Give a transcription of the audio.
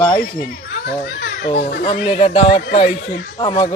আইছেন? ও, আপনারা দাওয়াত পাইছেন আমাকে।